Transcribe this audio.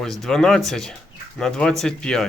Ось 12 на 25.